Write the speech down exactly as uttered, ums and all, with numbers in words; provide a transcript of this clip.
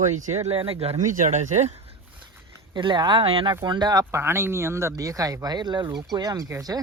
હોય છે એટલે એને ગરમી ચડે છે, એટલે આ એનાકોન્ડા આ પાણીની અંદર દેખાય ભાઈ. એટલે લોકો એમ કહે છે.